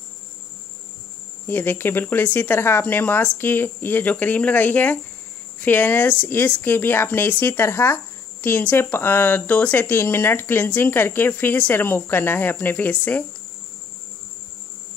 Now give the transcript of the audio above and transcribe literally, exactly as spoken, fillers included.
ये देखिए, बिल्कुल इसी तरह आपने मास्क की ये जो क्रीम लगाई है फेयरनेस, इसके भी आपने इसी तरह तीन से दो से तीन मिनट क्लिनजिंग करके फिर इसे रिमूव करना है अपने फेस से।